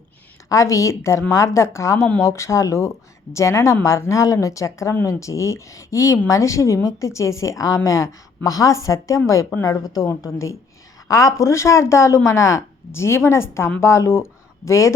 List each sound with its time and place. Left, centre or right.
0.4 s speech: left